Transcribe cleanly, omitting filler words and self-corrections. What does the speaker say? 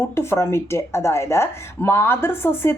From it. അതായത് മാതൃസസ്യ.